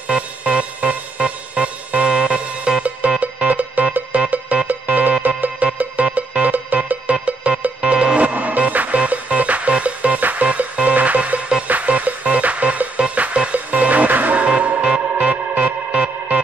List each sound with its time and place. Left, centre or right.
0.1 s music: right
6.0 s music: right
14.8 s music: centre
15.2 s music: right